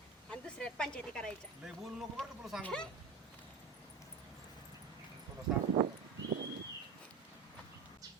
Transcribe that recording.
आणि दुसऱ्या पंचायती करायच्या. लय बोलू नको बरं का, तुला सांगतो. तुला सांगतो.